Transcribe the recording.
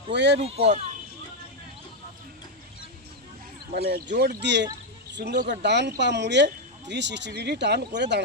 টোয়ের উপর মানে জোর দিয়ে সুন্দর করে ডান পা মুড়ে 360 ডিগ্রি টার্ন করে দাঁড়ায়।